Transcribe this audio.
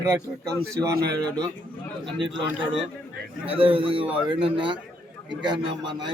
Contractor come శివానాయుడు అన్నింటిలో ఉంటాడు. అదేవిధంగా మా వేణన్న, ఇంకా మా.